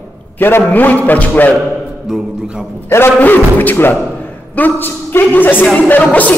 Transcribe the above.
Que era muito particular. Do Capô. Era muito particular. Quem quisesse imitar não conseguia.